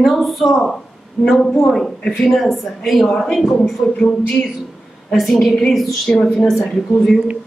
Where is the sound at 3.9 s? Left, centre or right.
Left.